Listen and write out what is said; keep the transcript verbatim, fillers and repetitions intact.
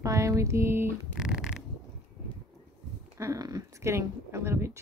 Firewithy. Um, it's getting a little bit